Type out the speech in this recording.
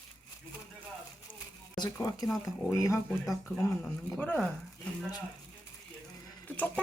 맞을 것 같긴 하다. 오이하고 딱 그것만 넣는 게 그래. 단무지. 또 조금.